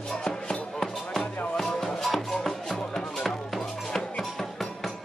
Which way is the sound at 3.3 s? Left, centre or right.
Centre.